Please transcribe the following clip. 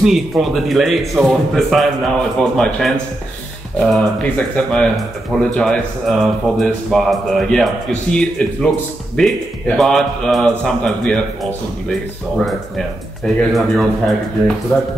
Me for the delay, so this time now it was my chance. Please accept my apologize for this, but yeah, you see it looks big, but sometimes we have also delays. So right. Yeah. And you guys have your own packaging, so that.